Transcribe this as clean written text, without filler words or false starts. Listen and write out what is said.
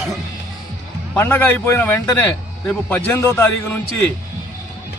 పండగ అయిపోయిన వెంటనే రేపు 18వ తారీఖు నుంచి.